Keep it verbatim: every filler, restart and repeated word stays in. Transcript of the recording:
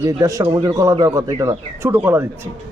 যে দেড়শো গ্রাম ওজন কলা দেওয়ার কথা, এটা না, ছোটো কলা দিচ্ছি।